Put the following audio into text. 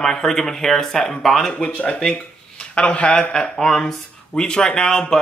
My HerGiven Hair satin bonnet, which I think I don't have at arm's reach right now, but